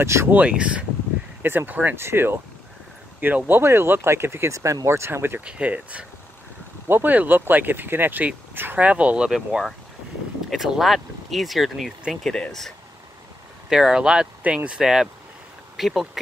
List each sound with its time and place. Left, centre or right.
0.0 s speech: right
0.3 s speech: right
1.4 s speech: right
4.6 s speech: right
5.4 s speech: centre
8.7 s speech: right
9.3 s speech: centre
12.2 s speech: centre
13.7 s speech: centre
14.4 s speech: right
14.8 s speech: centre